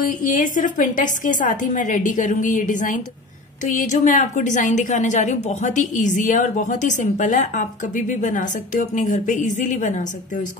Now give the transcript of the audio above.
ये सिर्फ पिनटेक्स के साथ ही मैं रेडी करूंगी ये डिजाइन। तो ये जो मैं आपको डिजाइन दिखाने जा रही हूँ बहुत ही इजी है और बहुत ही सिंपल है, आप कभी भी बना सकते हो, अपने घर पे इजीली बना सकते हो इसको।